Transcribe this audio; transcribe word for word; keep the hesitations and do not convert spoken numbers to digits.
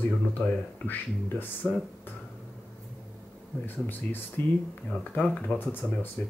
Hodnota je tuším deset, nejsem si jistý, nějak tak, dvacet se mi osvětí.